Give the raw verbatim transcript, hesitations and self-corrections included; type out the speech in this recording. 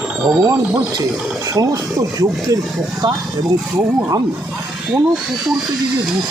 ভগবান বলছে, সমস্ত যজ্ঞের ভোক্তা এবং প্রভু আমি। কোনো কুকুরকে যদি রুটি